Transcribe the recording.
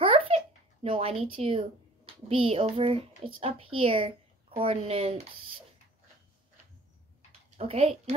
Perfect. No, I need to be over. It's up here. Coordinates. Okay.